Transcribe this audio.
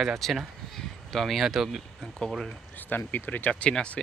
যাচ্ছে না, তো আমি হয়তো কবরস্থান ভিতরে যাচ্ছি না আজকে।